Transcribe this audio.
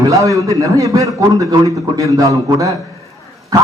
விழாவை வந்து நிறைய பேர் கூர்ந்து கவனித்துக் கொண்டிருந்தாலும் கூட.